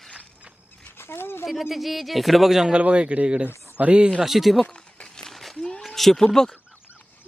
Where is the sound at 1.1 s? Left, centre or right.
Left.